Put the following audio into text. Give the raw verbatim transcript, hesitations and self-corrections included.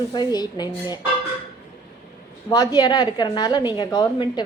Five eight நைனுங்க. வாத்தியாராக இருக்கிறனால நீங்கள் government.